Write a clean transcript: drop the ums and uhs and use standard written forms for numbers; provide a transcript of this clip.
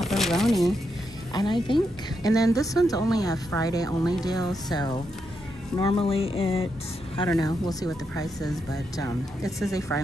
Pepperoni. And I think, and then this one's only a Friday only deal, so normally it, I don't know, we'll see what the price is, but it says a Friday.